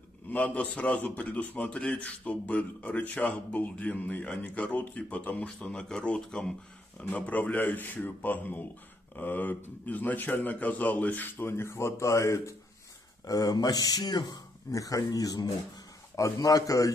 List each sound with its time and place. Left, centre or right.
0.3 s a man's voice: left
7.1 s a man's voice: left
13.2 s speech: left
14.7 s speech: left
16.2 s speech: left